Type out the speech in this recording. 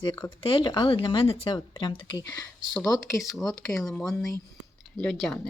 Коктейлю, але для мене це от прям такий солодкий-солодкий лимонний льодяник.